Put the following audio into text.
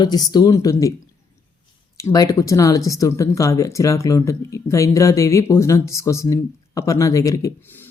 ఆలోచిస్తూ ఉంటుంది. బయట కూర్చొని ఆలోచిస్తూ ఉంటుంది కావ్య, చిరాకులో ఉంటుంది. ఇంకా ఇందిరాదేవి భోజనం తీసుకొస్తుంది అపర్ణ దగ్గరికి.